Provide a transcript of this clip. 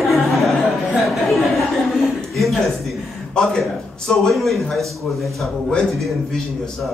Interesting. Okay, so when you were in high school, Thabo, where did you envision yourself?